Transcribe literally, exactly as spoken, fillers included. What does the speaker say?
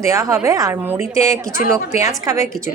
দেওয়া হবে। আর মুড়িতে কিছু লোক পেঁয়াজ খাবে, কিছু।